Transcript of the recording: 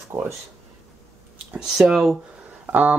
Of course. So,